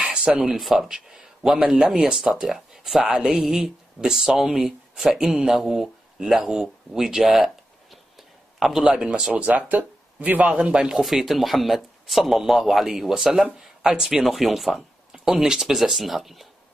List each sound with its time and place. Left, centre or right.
0.0 s a sound: centre
0.3 s speech: centre
0.6 s speech: centre
2.1 s speech: centre
3.2 s speech: centre
3.6 s a woman's voice: centre
8.8 s speech: right
10.6 s speech: centre
11.0 s speech: centre